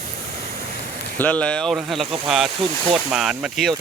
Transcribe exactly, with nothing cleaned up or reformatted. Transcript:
และแล้วนะฮะเราก็พาทุ่นโคตรหมานมาเที่ยว